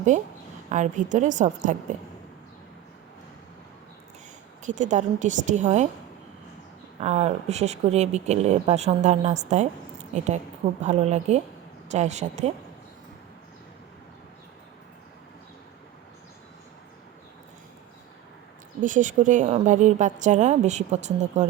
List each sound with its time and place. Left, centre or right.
0.1 s a woman's voice: right
4.6 s a woman's voice: right
7.0 s speech: right
18.8 s speech: right